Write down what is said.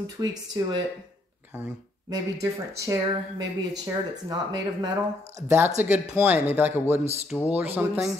Tweaks to it. Okay. Maybe different chair, maybe a chair that's not made of metal. That's a good point. Maybe like a wooden stool or something.